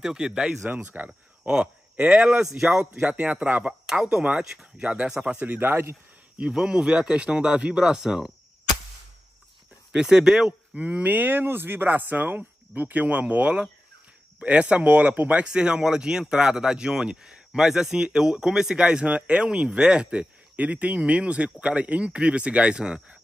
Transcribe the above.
Tem o quê? 10 anos, cara. Ó, elas já tem a trava automática, já dá essa facilidade. E vamos ver a questão da vibração. Percebeu? Menos vibração do que uma mola. Essa mola, por mais que seja uma mola de entrada da Dione, mas assim, como esse gás RAM é um inverter, ele tem menos recurso. Cara, é incrível esse gás RAM.